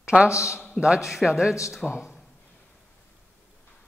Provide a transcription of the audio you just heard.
Czas dać świadectwo.